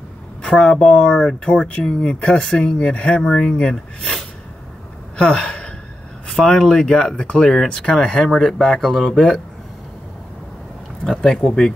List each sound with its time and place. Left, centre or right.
0.4 s speech: centre
5.1 s gasp: centre
6.2 s speech: centre
11.1 s speech: centre